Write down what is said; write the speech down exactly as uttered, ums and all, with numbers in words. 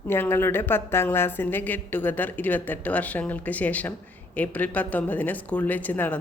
ഞങ്ങളുടെ പത്താം ക്ലാസ്സിന്റെ ഗെറ്റ് ടുഗദർ ഇരുപത്തെട്ട് വർഷങ്ങൾക്ക് ശേഷം ഏപ്രിൽ പത്തൊമ്പതിന് സ്കൂളിൽ വെച്ച് നടന്നു.